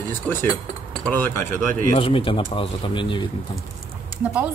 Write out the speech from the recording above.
Дискуссию. Пора заканчивать. Давайте есть. Нажмите на паузу, там мне не видно там. На паузу.